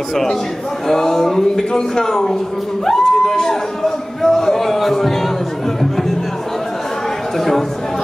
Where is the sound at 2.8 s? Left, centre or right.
Centre.